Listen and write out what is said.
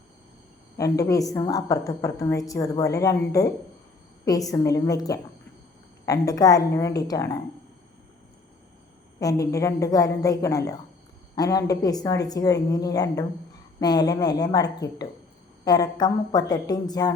രണ്ട് പീസും അപ്പുറത്തും ഇപ്പുറത്തും വെച്ചു. അതുപോലെ രണ്ട് പീസുമ്മിലും വെക്കണം. രണ്ട് കാലിന് വേണ്ടിയിട്ടാണ്. പാൻറ്റിന്റെ രണ്ട് കാലും തയ്ക്കണമല്ലോ. അങ്ങനെ രണ്ട് പീസും അടിച്ച് കഴിഞ്ഞ് ഇനി രണ്ടും മേലെ മേലെ മടക്കിയിട്ടു. ഇറക്കം 38 ഇഞ്ചാണ്.